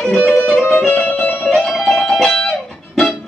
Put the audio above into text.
(no speech)